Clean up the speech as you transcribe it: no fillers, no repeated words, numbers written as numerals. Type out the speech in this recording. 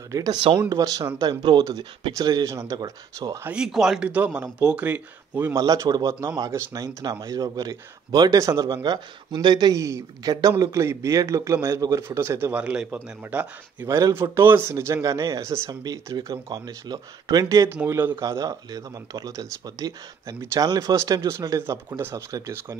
Data sound version అంతా improve అవుతుంది, picturisation అంతా కూడా. సో హై క్వాలిటీతో మనం పోకిరి మూవీ మళ్ళీ చూడబోతున్నాం ఆగస్ట్ 9th Mahesh Babu గారి బర్త్డే సందర్భంగా. ముందైతే ఈ గెడ్డం లుక్లో, ఈ బియర్డ్ లుక్లో మహేష్ బాబు గారి ఫొటోస్ అయితే వైరల్ అయిపోతున్నాయి అనమాట. ఈ వైరల్ ఫొటోస్ నిజంగానే ఎస్ఎస్ఎంబి త్రివిక్రమ్ కాంబినేషన్లో 28th మూవీలో కాదా లేదా మన త్వరలో తెలిసిపోద్ది. అండ్ మీ ఛానల్ని ఫస్ట్ టైం చూసినట్టయితే తప్పకుండా సబ్స్క్రైబ్ చేసుకొని.